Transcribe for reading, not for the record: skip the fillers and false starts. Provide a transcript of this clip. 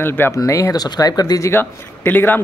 पे आप नए हैं तो सब्सक्राइब कर दीजिएगा। टेलीग्राम।